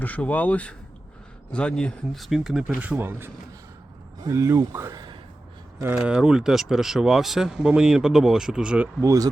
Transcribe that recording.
Перешивалось, задні спинки не перешивались. Люк. Руль теж перешивався, бо мені не подобалося, що тут вже були.